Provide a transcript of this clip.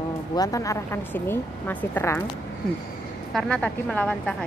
Bu Anton arahkan di sini masih terang. Karena tadi melawan cahaya.